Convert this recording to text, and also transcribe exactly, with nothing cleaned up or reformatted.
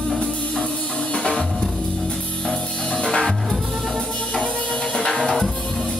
(no speech)